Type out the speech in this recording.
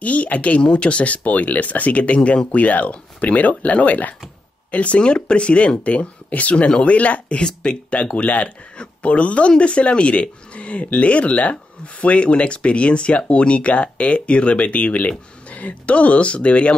Y aquí hay muchos spoilers, así que tengan cuidado. Primero, la novela. El señor presidente es una novela espectacular, por donde se la mire. Leerla fue una experiencia única e irrepetible. Todos deberíamos